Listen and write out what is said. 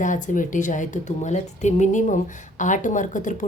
10चं weightage आहे, तर तुम्हाला तिथे मिनिमम 8 मार्क तर.